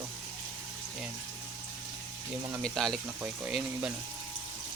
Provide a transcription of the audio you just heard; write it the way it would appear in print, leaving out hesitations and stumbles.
Ayan. Yung mga metallic na koi koi. Ayan yung iba, no.